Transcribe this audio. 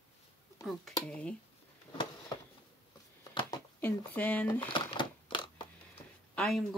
Okay. And then I am